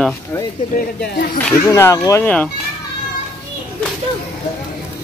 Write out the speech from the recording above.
Ito nakakuha niya.